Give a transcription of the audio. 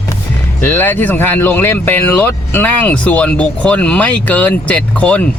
และที่สำคัญลงเล่มเป็นรถนั่งส่วนบุคคลไม่เกิน 7 คน